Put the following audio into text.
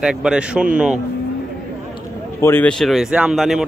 একবারে শূন্য পরিবেশে রয়েছে, আমদানি।